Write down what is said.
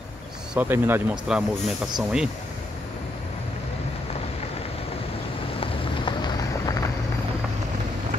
Só terminar de mostrar a movimentação aí.